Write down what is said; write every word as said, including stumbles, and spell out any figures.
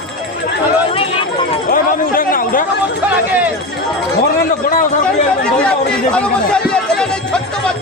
ওই মামি উঠেন না, উঠেন। বছর আগে ঘর গোড়া। ভালোবাসা দিয়েছিলেন এই ছোট্ট।